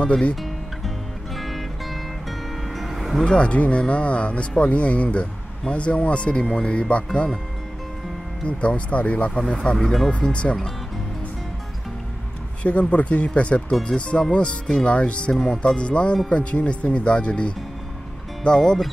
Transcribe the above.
Ali no jardim, né? Na escolinha ainda. Mas é uma cerimônia aí bacana. Então estarei lá com a minha família no fim de semana. Chegando por aqui, a gente percebe todos esses avanços. Tem lajes sendo montadas lá no cantinho, na extremidade ali da obra.